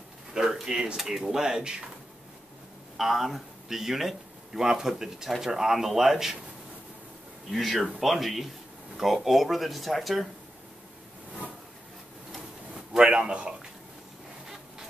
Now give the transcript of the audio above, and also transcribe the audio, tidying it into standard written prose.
There is a ledge on the unit. You want to put the detector on the ledge. Use your bungee, go over the detector, right on the hook.